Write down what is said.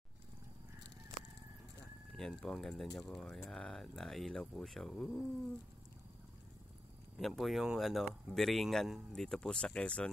Yan po, ang ganda niya po. Yan, nailaw po siya. Ooh. Yan po yung ano, Biringan dito po sa Quezon.